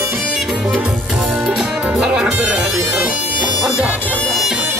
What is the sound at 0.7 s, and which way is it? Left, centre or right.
Speech, centre.